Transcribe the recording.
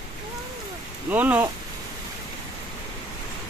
Nono.